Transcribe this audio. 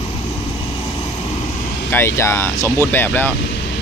ใกล้จะสมบูรณ์แบบแล้ว